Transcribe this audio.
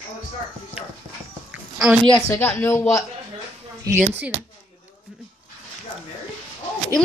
And yes, I got no what. You can see them. Even